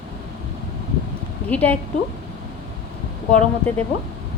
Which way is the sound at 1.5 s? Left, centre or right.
Centre.